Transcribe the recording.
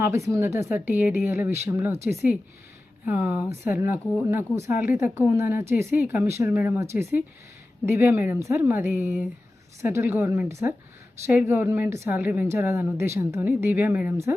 Office ముందట sir టీఏడిఏల విషయంలో వచ్చేసి సార్ నాకు శాలరీ తక్కువ ఉందని వచ్చేసి కమిషనర్ మేడం వచ్చేసి దివ్య మేడం సార్, మాది central government sir, state government salary పెంచరాదన్న ఉద్దేశంతో దివ్య మేడం సార్.